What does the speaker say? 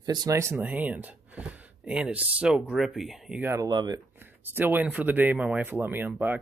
Fits nice in the hand. And it's so grippy. You gotta love it. Still waiting for the day my wife will let me unbox.